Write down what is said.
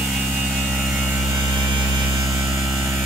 (no speech)